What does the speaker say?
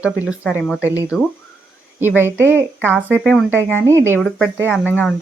పిలుస్తారేమో తెలీదు. ఇవైతే కాసేపే ఉంటాయి కానీ దేవుడికి పెడితే అందంగా ఉంటాయి.